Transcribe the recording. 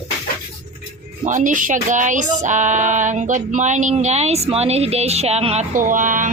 Mo ni siya, guys, ang good morning, guys. Mo ni siya ang atuang.